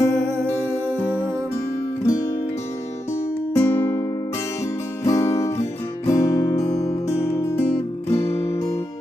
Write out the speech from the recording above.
ม